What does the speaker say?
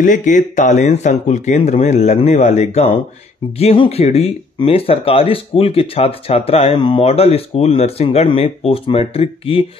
जिले के तालेन संकुल केंद्र में लगने वाले गांव गेहूं खेड़ी में सरकारी स्कूल के छात्र छात्राएं मॉडल स्कूल नरसिंहगढ़ में पोस्ट मैट्रिक की